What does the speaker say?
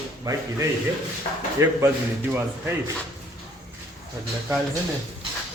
બાકી રહી છે. એક બાજુની દિવાલ થઈ છે, એટલે કાલ છે ને.